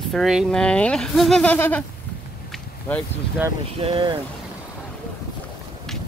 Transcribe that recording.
3 main. Like, subscribe, and share.